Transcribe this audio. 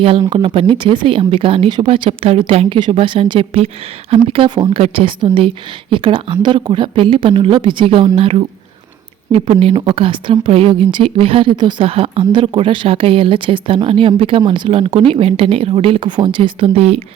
చేయాలనుకున్న పని చేసే అంబిక అని సుభాష్ చెప్తాడు. Thank you Subhash అని చెప్పి అంబిక ఫోన్ కట్ చేస్తుంది. ఇక్కడ అందరూ కూడా పెళ్లి పనుల్లో బిజీగా ఉన్నారు. ఇప్పుడు నేను ఒక అస్త్రం ప్రయోగించి విహారితో సహా అందరూ కూడా షాక్ అయ్యేలా చేస్తాను అని అంబిక మనసులో అనుకుని వెంటనే రౌడీలకు ఫోన్ చేస్తుంది.